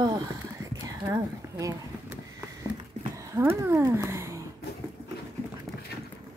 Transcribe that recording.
Oh, come here. Hi.